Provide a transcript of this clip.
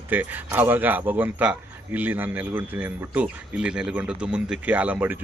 ಆವಾಗ ಭಗವಂತ ಇಲ್ಲಿ ನಾನು ನೆಲೆಗೊಂತೀನಿ ಅಂದ್ಬಿಟ್ಟು ಇಲ್ಲಿ ನೆಲೆಗೊಂಡದ್ದು. ಮುಂದಕ್ಕೆ ಆಲಂಬಾಡಿ.